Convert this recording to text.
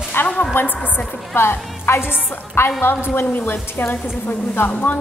I don't have one specific, but I loved when we lived together because I feel like we got along.